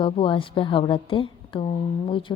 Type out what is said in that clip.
বাবু আসবে হাওড়াতে, তো ওই জন্য।